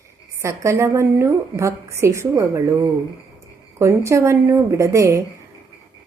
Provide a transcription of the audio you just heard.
ಸಕಲವನ್ನು ಭಕ್ಷಿಸುವವಳು, ಕೊಂಚವನ್ನು ಬಿಡದೆ.